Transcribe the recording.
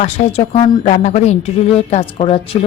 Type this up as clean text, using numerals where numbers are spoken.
বাসায় যখন রান্নাঘরে ইন্টেরিয়রের কাজ করাচ্ছিল।